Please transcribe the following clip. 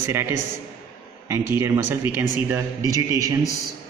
Serratus anterior muscle. We can see the digitations.